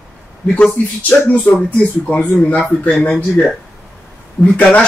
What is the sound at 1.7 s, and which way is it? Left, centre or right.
Speech, left.